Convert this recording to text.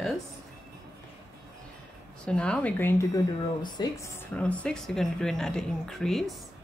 So now we're going to go to row 6. Row 6, we're going to do another increase.